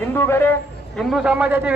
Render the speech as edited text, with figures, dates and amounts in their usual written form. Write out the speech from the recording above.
हिंदू घरे, हिंदू समाजाचे.